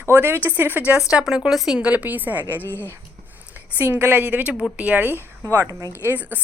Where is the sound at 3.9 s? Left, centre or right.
Centre.